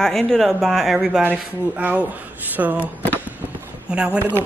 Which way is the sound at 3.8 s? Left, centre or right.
Centre.